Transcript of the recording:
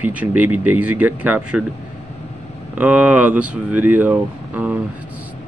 Peach and Baby Daisy get captured. Oh, this video. It's